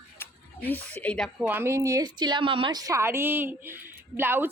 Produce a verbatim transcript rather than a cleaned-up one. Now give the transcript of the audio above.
ইস, এই দেখো, আমি নিয়ে এসেছিলাম আমার শাড়ি, ব্লাউজ।